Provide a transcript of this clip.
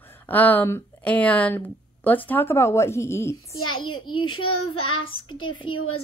And let's talk about what he eats. Yeah, you should have asked if he was